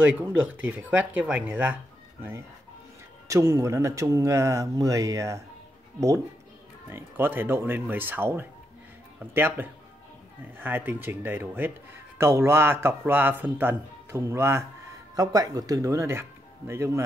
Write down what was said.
Cũng được thì phải khoét cái vành này ra. Đấy. Chung của nó là chung 14. Đấy, có thể độ lên 16 này. Còn tép đây. Đấy, hai tinh chỉnh đầy đủ hết. Cầu loa, cọc loa, phân tần, thùng loa, góc cạnh của tương đối là đẹp. Nói chung là.